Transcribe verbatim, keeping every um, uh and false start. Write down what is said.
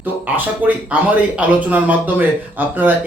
তো আশা করি আমার এই আলোচনার মাধ্যমে আপনারা।